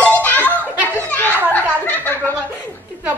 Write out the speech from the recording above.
Tahu.